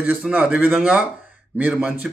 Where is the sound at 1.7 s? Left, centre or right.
Centre.